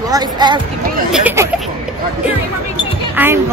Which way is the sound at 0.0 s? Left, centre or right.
Centre.